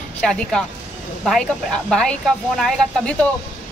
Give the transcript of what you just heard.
शादी का। भाई का फ़ोन आएगा तभी तो।